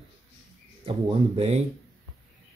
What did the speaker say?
Tá voando bem.